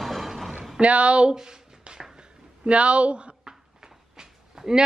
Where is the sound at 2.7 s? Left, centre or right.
Right.